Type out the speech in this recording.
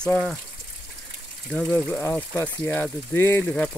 Só dando as passeadas dele, vai para